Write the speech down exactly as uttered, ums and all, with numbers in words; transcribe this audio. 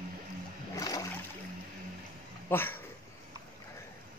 Wah.